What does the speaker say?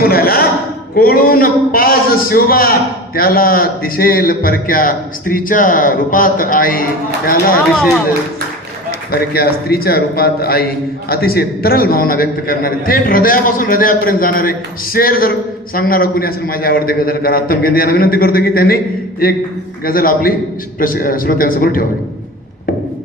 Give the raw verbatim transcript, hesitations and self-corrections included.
मुलाला कोळून पाज शिवबा, त्याला दिसेल परक्या स्त्रीच्या रूपात आई, त्याला दिसेल परक्या स्त्रीच्या रूपात आई. अतिशय तरल भावना व्यक्त करणारे, थेट हृदयापासून हृदयापर्यंत जाणारे शेर जर सांगणारा कोणी असेल, माझ्या आवडते गझलकार उत्तम गेंदे यांना विनंती करतो की त्यांनी एक गझल आपली प्रश- श्रोत्यांसमोर ठेवावी.